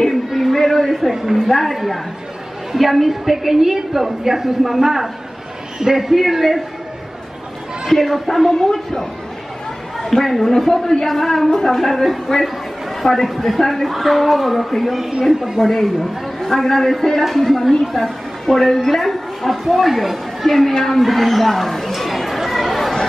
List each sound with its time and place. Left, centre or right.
0.1 s a sound: centre
0.5 s speech: centre
1.1 s a woman's voice: centre
1.5 s a woman's voice: centre
7.9 s speech: centre
8.5 s a man's voice: left
10.2 s speech: centre
10.7 s a man's voice: centre
11.1 s a man's voice: centre
21.0 s speech: centre
21.9 s chatter: centre